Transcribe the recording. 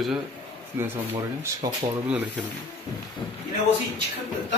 Narsam bor ekan, shkaflari bilan ekan. Yine bo'lsa ikki.